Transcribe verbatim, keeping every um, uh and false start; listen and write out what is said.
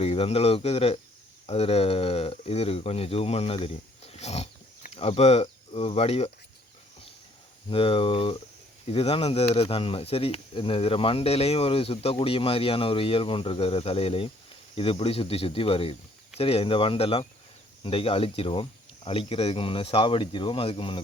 இருக்குது. அந்த அளவுக்கு இதில் அதில் இது இருக்குது. கொஞ்சம் ஜூம் பண்ணால் தெரியும். அப்போ வடிவ இந்த இதுதான் அந்த இதில் தன்மை. சரி, இந்த இதில் மண்டையிலையும் ஒரு சுற்றக்கூடிய மாதிரியான ஒரு இயல்பு ஒன்று இருக்குது. அதில் தலையிலையும் இது இப்படி சுற்றி சுற்றி வருது. சரி, இந்த வண்டெல்லாம் இன்றைக்கு அழிச்சிருவோம். அழிக்கிறதுக்கு முன்னே சாவடிச்சிருவோம். அதுக்கு முன்னே.